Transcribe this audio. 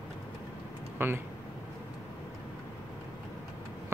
Nonni.